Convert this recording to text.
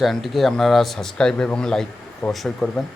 চ্যানেলটিকে আপনারা সাবস্ক্রাইব এবং লাইক অবশ্যই করবেন।